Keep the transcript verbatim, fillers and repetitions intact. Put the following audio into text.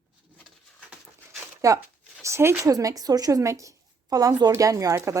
Ya şey çözmek, soru çözmek falan zor gelmiyor arkadaşlar.